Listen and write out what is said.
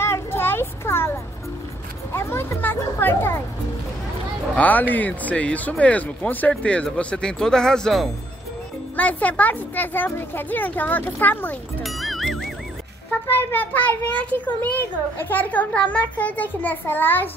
Que é a escola. É muito mais importante. Ah, Lindsay, isso mesmo, com certeza, você tem toda a razão. Mas você pode trazer um brinquedinho que eu vou gostar muito. Papai, papai, vem aqui comigo. Eu quero comprar uma coisa aqui nessa loja.